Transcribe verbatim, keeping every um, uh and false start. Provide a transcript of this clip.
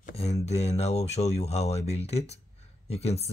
And uh, now I'll show you how I built it. You can